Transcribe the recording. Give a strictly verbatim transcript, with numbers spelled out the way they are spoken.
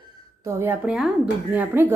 તો હવે આપણે આ દૂધને આપણે.